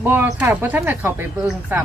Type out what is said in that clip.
บ่ค่ะบ่ทันได้เข้าไปเบิ่งซ้ำ